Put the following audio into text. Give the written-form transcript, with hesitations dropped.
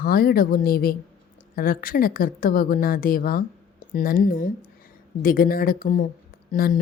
సహాయుడవు నీవే. రక్షణకర్తవగు నా దేవా, నన్ను దిగనాడకుము. నన్ను.